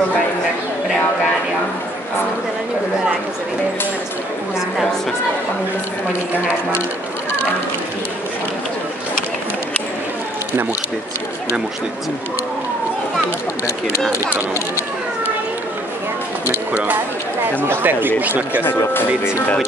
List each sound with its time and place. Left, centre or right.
16.4 s speech: right
18.6 s speech: left